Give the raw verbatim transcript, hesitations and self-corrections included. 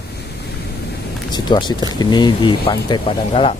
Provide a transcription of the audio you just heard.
Situasi terkini di Pantai Padang Galak.